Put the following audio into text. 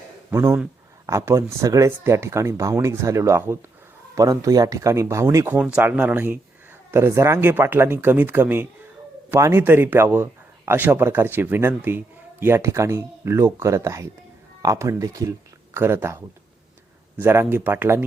म्हणून आपण सगळेच त्या ठिकाणी भावनिक झालेलो आहोत. परंतु या ठिकाणी भावनिक होऊन चालणार नाही, तर जरांगे पाटलांनी कमीत कमी पाणी तरी प्यावं अशा प्रकारची विनंती या ठिकाणी लोक करत आहेत, आपण देखील करत आहोत. जरांगे पाटलांनी.